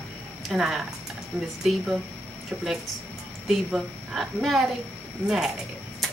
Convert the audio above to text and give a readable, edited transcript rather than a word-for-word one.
And Miss Diva, Triple X Diva, Maddie.